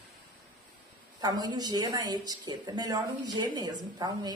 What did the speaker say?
Tamanho G na etiqueta. É melhor um G mesmo, tá? Um